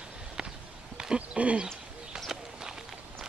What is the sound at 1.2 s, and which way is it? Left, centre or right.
Speech, right.